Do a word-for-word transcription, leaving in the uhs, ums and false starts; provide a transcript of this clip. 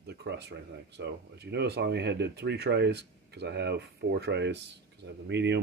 the crust or anything. So as you notice, I only had did three trays because I have four trays because I have the medium.